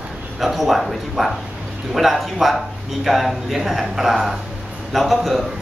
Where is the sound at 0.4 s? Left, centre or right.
Centre.